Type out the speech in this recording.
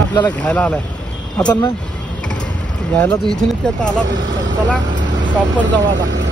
आपल्याला घ्यायला आलाय आता ना, घ्यायला तर इथूनच ते आता आला पाहिजे. तर चला, शॉपवर जाऊ आता.